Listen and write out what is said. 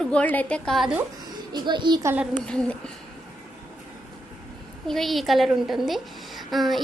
Gold అయితే కాదు. ఇగో ఈ కలర్ ఉంటుంది, ఇగో ఈ కలర్ ఉంటుంది.